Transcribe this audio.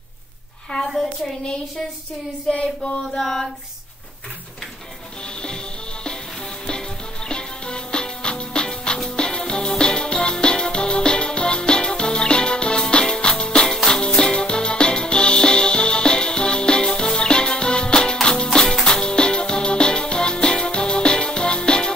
Have a Tenacious Tuesday, Bulldogs.